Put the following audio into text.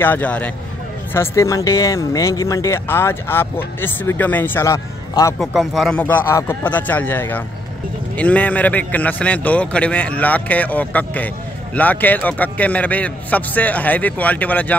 क्या जा रहे हैं, सस्ती मंडी है, महंगी मंडी है। आज आपको इस वीडियो में इंशाल्लाह आपको कंफर्म होगा, आपको पता चल जाएगा। इनमें मेरे भी नस्लें दो खड़े हुए हैं, लाखे और कक्के। लाखे और कक्के मेरे भी सबसे हैवी क्वालिटी वाला।